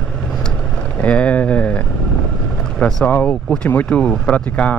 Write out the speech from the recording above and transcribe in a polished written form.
O pessoal curte muito praticar.